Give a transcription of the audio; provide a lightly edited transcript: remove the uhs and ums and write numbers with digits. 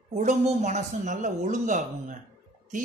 உடம்பும் மனசும் நல்ல ஒழுங்காகுங்க.